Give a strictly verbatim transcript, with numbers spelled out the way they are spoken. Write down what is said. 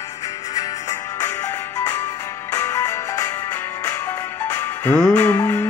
Um.